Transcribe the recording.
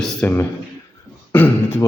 Sistemi.